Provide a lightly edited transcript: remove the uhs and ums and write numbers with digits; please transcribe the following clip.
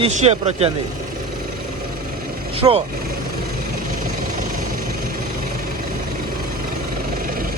І ще протяни. Що?